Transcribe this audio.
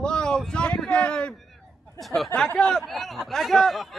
Hello, soccer game. Back up. Back up.